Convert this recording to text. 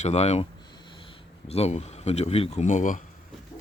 Siadają. Znowu będzie o wilku mowa.